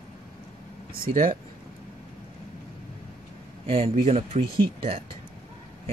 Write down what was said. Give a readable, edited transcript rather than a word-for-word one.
See that? And we're gonna preheat that.